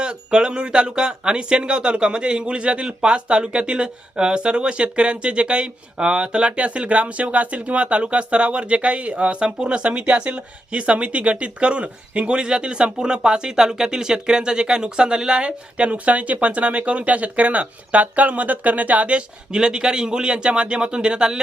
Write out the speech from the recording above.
कळमनुरी तालुका आणि सेनगाव तालुका म्हणजे हिंगोली जिल्ह्यातील 5 तालुक्यातील सर्व शेतकऱ्यांचे जे काही तलाठी असेल, ग्रामसेवक असतील किंवा तालुका स्तरावर जे काही संपूर्ण समिती असेल, ही समिती गठीत करून हिंगोली जिल्ह्यातील संपूर्ण पाचही तालुक्यातील शेतकऱ्यांचं जे काही नुकसान झालेलं आहे त्या नुकसानीचे पंचनामे करून त्या शेतकऱ्यांना तात्काळ मदत करण्याचे आदेश जिल्हाधिकारी हिंगोली यांच्या माध्यमातून देण्यात आलेले.